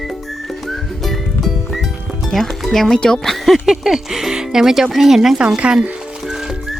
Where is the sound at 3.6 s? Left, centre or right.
Centre.